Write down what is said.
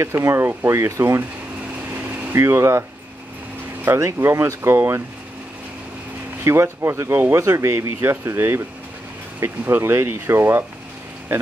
Get tomorrow for you soon. Beulah. I think Wilma's going. She was supposed to go with her babies yesterday, but waiting for the lady to show up. And